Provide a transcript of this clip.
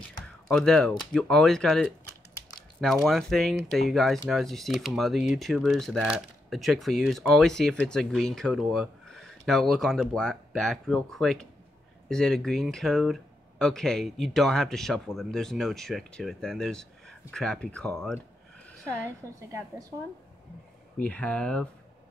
Although, you always got it. Now, one thing that you guys know, as you see from other YouTubers, that a trick for you is always see if it's a green code or... Now, look on the black back real quick. Is it a green code? Okay, you don't have to shuffle them. There's no trick to it then. There's a crappy card. So I supposed to got this one. We have...